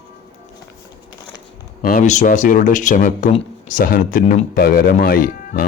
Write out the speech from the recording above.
ആ വിശ്വാസികളുടെ ക്ഷമക്കും സഹനത്തിനും പകരമായി നാം